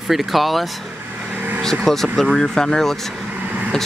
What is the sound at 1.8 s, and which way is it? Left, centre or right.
Speech, centre.